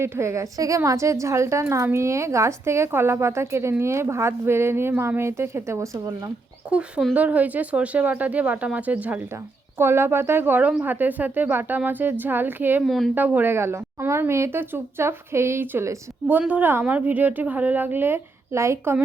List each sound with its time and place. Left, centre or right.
0.0 s a woman's voice: right
6.7 s speech: centre
9.7 s a woman's voice: right
12.8 s a woman's voice: centre
13.1 s speech: right
13.5 s a woman's voice: right